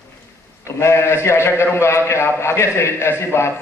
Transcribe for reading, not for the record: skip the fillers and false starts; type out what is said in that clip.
तो मैं ऐसी आशा करूंगा कि आप आगे से ऐसी बात।